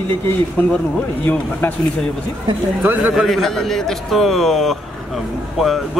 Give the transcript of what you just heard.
केही फोन गर्नुभयो यो घटना सुनिसकेपछि? रेखाजीले त्यस्तो।